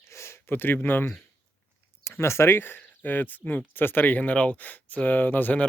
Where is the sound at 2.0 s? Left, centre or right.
Left.